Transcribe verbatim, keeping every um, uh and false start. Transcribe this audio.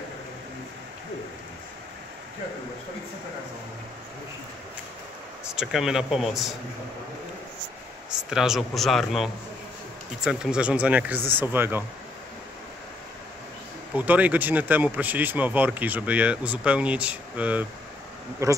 Czekamy na pomoc Strażą Pożarną i Centrum Zarządzania Kryzysowego. Półtorej godziny temu prosiliśmy o worki, żeby je uzupełnić.